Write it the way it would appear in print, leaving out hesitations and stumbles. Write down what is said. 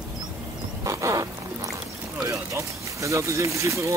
Nou ja, dat. En dat is in principe gewoon.